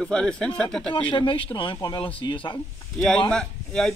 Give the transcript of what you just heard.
Eu falei 170 quilos. Eu achei meio estranho pra uma melancia, sabe? E aí.